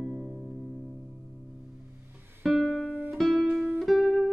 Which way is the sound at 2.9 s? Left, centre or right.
Right.